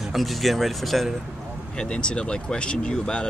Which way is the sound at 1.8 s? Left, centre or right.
Centre.